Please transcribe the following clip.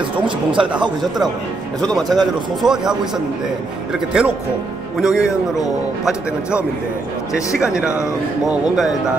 조금씩 봉사를 다 하고 계셨더라고요. 저도 마찬가지로 소소하게 하고 있었는데 이렇게 대놓고 운영위원으로 발족된 건 처음인데 제 시간이랑 뭐 뭔가에 다.